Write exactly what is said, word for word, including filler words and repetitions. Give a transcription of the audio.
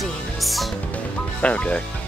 Seems. Okay.